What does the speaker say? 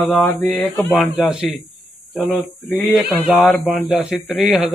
ہزار دی اک بن جاسی۔ چلو 30 اک ہزار بن جاسی، 30,000۔